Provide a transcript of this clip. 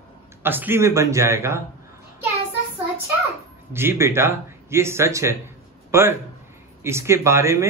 असली में बन जाएगा। क्या ऐसा सच है? जी बेटा, ये सच है, पर इसके बारे में।